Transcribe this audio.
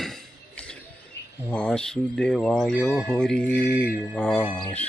વાસુદેવાય Hari.